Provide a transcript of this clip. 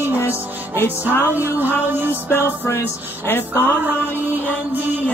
It's how you spell friends. F-R-I-E-N-D.